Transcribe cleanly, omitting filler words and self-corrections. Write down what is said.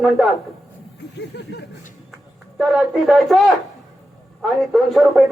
म्हणतात. तर अगदी जायचं आणि 200 रुपये.